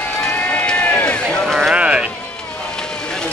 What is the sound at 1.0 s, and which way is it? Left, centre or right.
Run, left.